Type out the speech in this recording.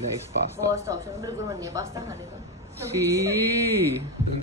Nice pasta. Worst option, बिल्कुल मन नहीं है पास्ता खाने का। छी।